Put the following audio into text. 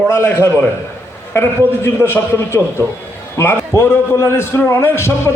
পড়ালেখা বলেন, একটা প্রতিযোগিতা সবসময় চলতো। পৌর কল্যাণ স্কুলের অনেক সম্পদ।